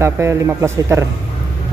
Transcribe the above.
Sampai 15 liter.